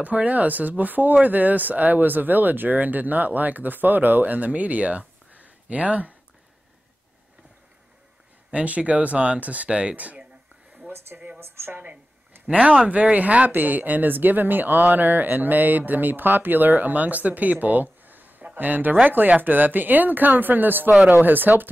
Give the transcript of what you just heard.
Part out, it says, before this, I was a villager and did not like the photo and the media. Yeah? Then she goes on to state, now I'm very happy and has given me honor and made me popular amongst the people. And directly after that, the income from this photo has helped